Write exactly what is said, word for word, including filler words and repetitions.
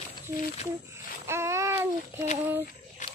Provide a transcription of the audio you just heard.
G two M K.